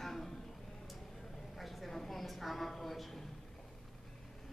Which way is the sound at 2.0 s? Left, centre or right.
Centre.